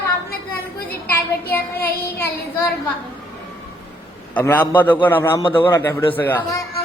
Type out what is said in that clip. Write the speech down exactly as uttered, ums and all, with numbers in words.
আপনি তো খুঁজি টাইবেটিয়া এই খালি জ্বর বা। আপনার আব্বা দোকান, আপনার আম্মা দোকান, টাইফয়েড হয়েছে গা। আমার।